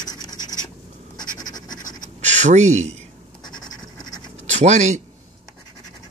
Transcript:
Tree. 20.